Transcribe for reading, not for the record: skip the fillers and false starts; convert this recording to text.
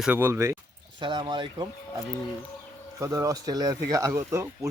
কিছু বলবে। আসসালামু আলাইকুম, আমি সদর অস্ট্রেলিয়া থেকে আগত।